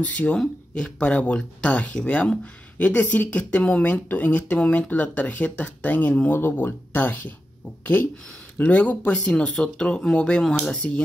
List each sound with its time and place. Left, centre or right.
0.0 s speech: centre